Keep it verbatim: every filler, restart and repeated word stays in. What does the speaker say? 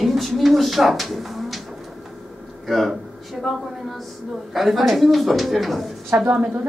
Cinci minus șapte. Că Și egal cu minus doi. Care face minus doi, terminat. Și a doua metodă?